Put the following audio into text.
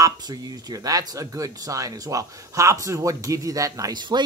Hops are used here. That's a good sign as well. Hops is what give you that nice flavor.